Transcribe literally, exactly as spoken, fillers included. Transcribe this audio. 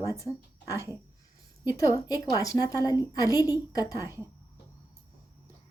आहे. इथं एक वाचनात आलेली आलेली कथा आहे.